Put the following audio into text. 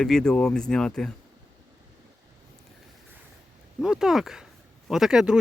Відео вам зняти. Ну так. Отаке, друзі.